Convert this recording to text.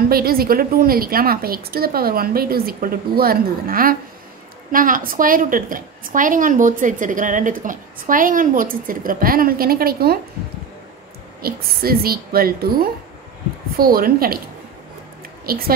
By 2 is equal to 2ன்னு எழுதிக்கலாமா? அப்போ x to the power 1 by 2 is equal to 2வாக இருந்ததுன்னா நான் square root எடுக்கிறேன். Squaring on both sides எடுக்கிறேன் ரெண்டுத்துக்குமே. Squaring on both sides எடுக்கிறப்ப நம்மளுக்கு என்ன கிடைக்கும்? X is equal to 4ன்னு கிடைக்கும். எக்ஸ்.